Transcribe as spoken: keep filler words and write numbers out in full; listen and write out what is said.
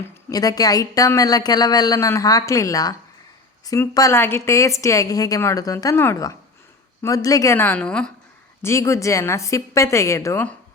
ಇದಕ್ಕೆ ಐಟಮ್ ಎಲ್ಲ ಕೆಲವೆಲ್ಲ ನಾನು ಹಾಕಲಿಲ್ಲ. ಸಿಂಪಲಾಗಿ ಟೇಸ್ಟಿಯಾಗಿ ಹೇಗೆ ಮಾಡೋದು ಅಂತ ನೋಡುವ. ಮೊದಲಿಗೆ ನಾನು ಜೀಗುಜ್ಜೆಯನ್ನು ಸಿಪ್ಪೆ ತೆಗೆದು.